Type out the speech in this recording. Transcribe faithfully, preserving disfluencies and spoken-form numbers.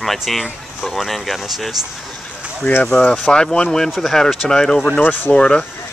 My team, put one in, got an assist. We have a five one win for the Hatters tonight over North Florida.